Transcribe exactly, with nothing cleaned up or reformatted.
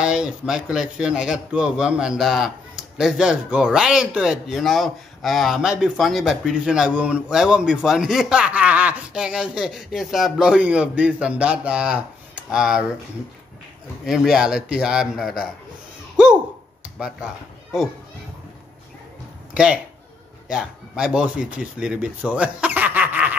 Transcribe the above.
It's my collection. I got two of them, and uh, let's just go right into it. You know, uh, I might be funny, but pretty soon I won't. I won't be funny. Like I say, it's a blowing of this and that. Uh, uh, in reality, I'm not. Uh, whoo! But uh, oh, okay, yeah, my boss itches a little bit, so.